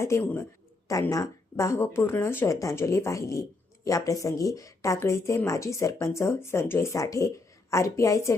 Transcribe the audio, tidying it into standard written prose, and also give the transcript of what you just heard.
देऊन त्यांना भावपूर्ण श्रद्धांजली वाहिली. याप्रसंगी टाकळीचे माजी सरपंच संजय साठे, RPIचे.